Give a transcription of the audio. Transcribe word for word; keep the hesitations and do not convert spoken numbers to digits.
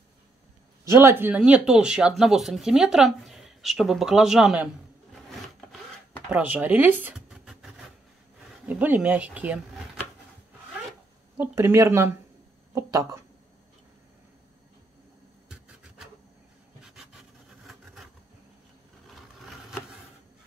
Желательно не толще одного сантиметра, чтобы баклажаны прожарились и были мягкие. Вот примерно вот так.